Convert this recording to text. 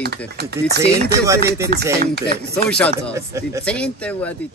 Die 10. war die dezente. So schaut's aus. Die 10. war die.